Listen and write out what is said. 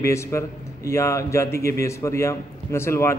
Base पर या जाति के बेस पर या नस्लवाद।